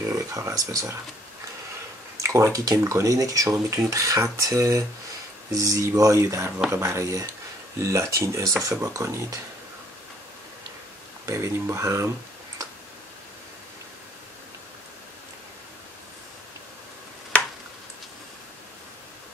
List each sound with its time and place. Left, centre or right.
0.1 s speech: right
2.2 s speech: right
2.6 s speech: right
11.2 s speech: right